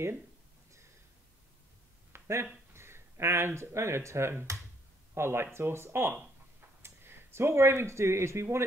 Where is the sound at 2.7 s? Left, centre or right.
Right.